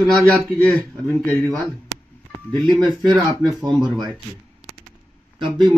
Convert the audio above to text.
चुनाव याद कीजिए अरविंद केजरीवाल, दिल्ली में फिर आपने फॉर्म भरवाए थे, तब भी।